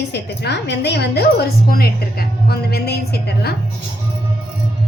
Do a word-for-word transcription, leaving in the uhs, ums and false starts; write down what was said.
சேர்த்துக்கலாம். வெந்தயம் வந்து ஒரு ஸ்பூன் எடுத்திருக்கேன். அந்த வெந்தயம் சேர்த்துடலாம்.